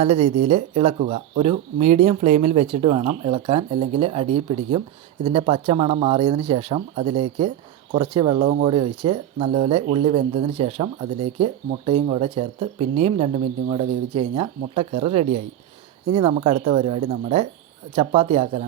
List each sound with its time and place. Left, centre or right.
0.0 s speech: centre